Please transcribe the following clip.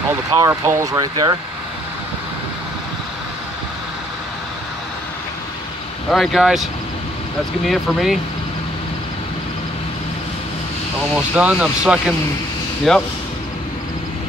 All the power poles right there. All right, guys, that's gonna be it for me. Almost done. I'm sucking, yep.